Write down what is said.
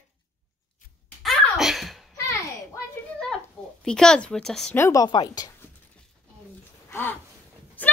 Ow! Hey, why'd you do that for? Because it's a snowball fight.